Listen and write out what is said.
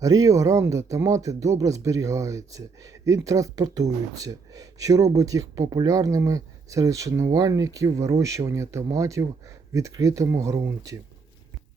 Ріо Гранде томати добре зберігаються і транспортуються, що робить їх популярними серед шанувальників вирощування томатів в відкритому ґрунті.